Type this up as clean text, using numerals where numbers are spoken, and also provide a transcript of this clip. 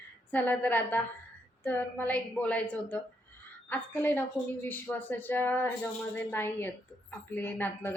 चला तर आता तर मला एक बोलायचं होतं. आजकाल आहे ना कोणी विश्वासाच्या ह्याच्यामध्ये नाही येत आपले नातलग.